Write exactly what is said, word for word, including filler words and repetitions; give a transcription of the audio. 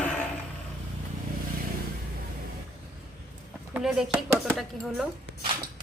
খুলে দেখি কতটা কি হলো।